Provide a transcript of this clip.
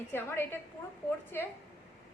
আমার এটা পুরো পড়ছে।